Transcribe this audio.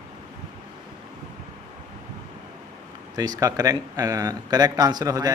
तो इसका correct answer हो जाएगा।